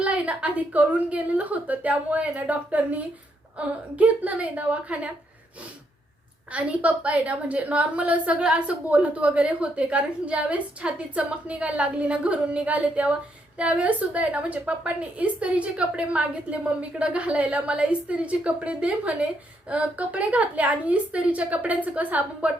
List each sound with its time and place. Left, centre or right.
0.0 s a woman's voice: right
6.5 s a woman's voice: right
8.9 s a woman's voice: right